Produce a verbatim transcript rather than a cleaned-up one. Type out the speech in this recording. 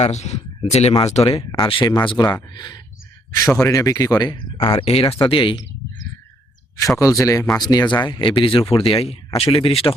জেলে মাছ ধরে আর সেই মাছগুলা শহরে নিয়ে বিক্রি করে। আর এই রাস্তা দিয়েই সকল জেলে মাছ নিয়ে যায় এই ব্রিজের উপর দিয়েই। আসলে ব্রিজটা।